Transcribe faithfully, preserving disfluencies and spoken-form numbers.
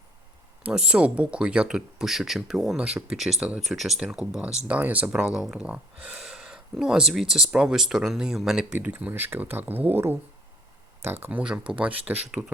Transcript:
Ну, з цього боку я тут пущу чемпіона, щоб підчистила цю частинку баз, да, я забрала орла. Ну, а звідси з правої сторони у мене підуть мишки отак вгору. Так, можемо побачити, що тут.